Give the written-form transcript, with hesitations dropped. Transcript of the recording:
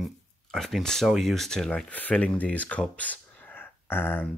I've been so used to like filling these cups and